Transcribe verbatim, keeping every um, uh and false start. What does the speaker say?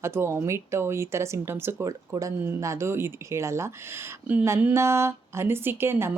ಅಥವಾ ವಾಮಿಟ್ಟು ಈ ಥರ ಸಿಮ್ಟಮ್ಸು ಕೂಡ ಅದು ಇದು ಹೇಳಲ್ಲ. ನನ್ನ ಅನಿಸಿಕೆ ನಮ್ಮ.